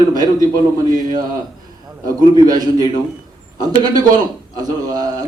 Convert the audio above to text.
భైరవ ద్వీపంలో మన కురుపి వేషం చేయడం అంతకంటే ఘోరం అసలు.